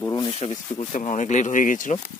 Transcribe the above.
Boron এসব spray করতে আমার অনেক লেট হয়ে গিয়েছিলো।